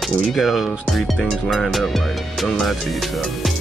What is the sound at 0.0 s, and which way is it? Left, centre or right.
Speech, centre.